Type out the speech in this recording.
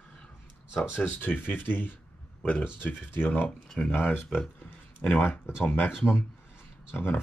So it says 250, whether it's 250 or not, who knows, but anyway, it's on maximum. So I'm going to